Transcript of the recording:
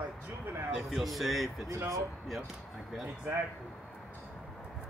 Like Juvenile. They feel safe. You know? Yep, I get it. Exactly.